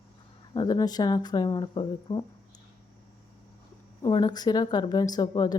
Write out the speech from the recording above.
ಅದನ್ನು ಚೆನ್ನಾಗಿ ಫ್ರೈ ಮಾಡ್ಕೋಬೇಕು. ಒಣಗಿಸಿರೋ ಕರ್ಬೇವಿನ ಸೊಪ್ಪು ಅದನ್ನು.